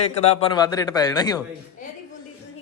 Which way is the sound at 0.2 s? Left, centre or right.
Centre.